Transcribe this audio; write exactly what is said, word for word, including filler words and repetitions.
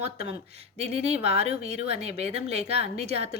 దీనిని వారు వీరు అనే భేదం లేక అన్ని జాతుల.